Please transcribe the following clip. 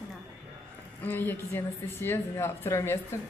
Я Кизия Анастасия, заняла второе место.